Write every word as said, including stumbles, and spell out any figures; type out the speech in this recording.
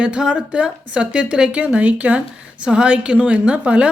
യഥാർത്ഥ സത്യത്തിലേക്ക് നയിക്കാൻ സഹായിക്കുന്നു എന്ന് പല.